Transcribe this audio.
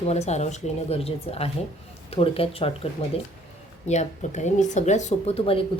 तुम्हाला सारांश लिहिणं गरजेचं आहे. थोडक्यात, शॉर्टकटमध्ये या प्रकारे मी सगळ्यात सोपं तुम्हाला एक.